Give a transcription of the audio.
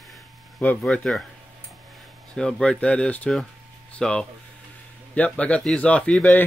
Well, right there. See how bright that is too? So, yep, I got these off eBay.